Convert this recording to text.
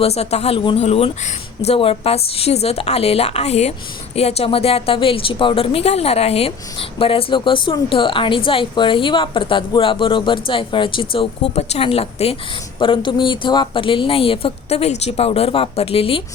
आता हलवून हलवून जवळपास शिजत आलेला आहे. याच्यामध्ये आता वेलची पावडर मी घालणार आहे. बऱ्याच लोक सुंठ आणि जायफळही वापरतात. गुळाबरोबर जायफळाची चव खूपच छान लागते, परंतु मी इथं वापरलेली नाही आहे, फक्त वेलची पावडर वापरलेली.